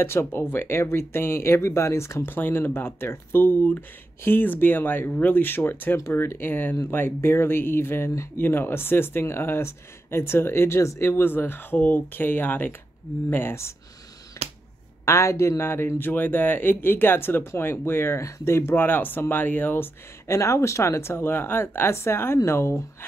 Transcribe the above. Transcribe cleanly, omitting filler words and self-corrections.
Ketchup over everything. Everybody's complaining about their food. He's being like really short-tempered and like barely even, you know, assisting us until it was a whole chaotic mess. I did not enjoy that. It got to the point where they brought out somebody else, and I was trying to tell her, I said, I know